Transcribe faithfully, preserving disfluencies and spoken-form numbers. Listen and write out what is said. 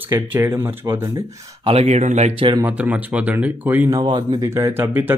Subscribe చేయడం మర్చిపోద్దండి. అలాగే ఏడు లైక్ చేయడం మాత్రం మర్చిపోద్దండి. कोई नवा आदमी दिखाए तो अभी तक।